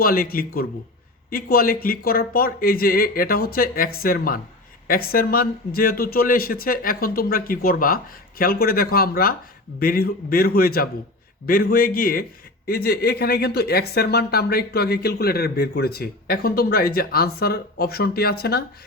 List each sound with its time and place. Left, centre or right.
0.0 s a man's voice: left